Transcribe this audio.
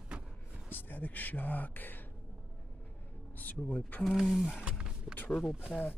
Static Shock, Superboy Prime, the Turtle Pack.